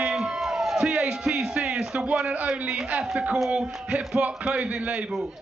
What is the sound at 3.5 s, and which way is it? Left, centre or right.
Speech, right.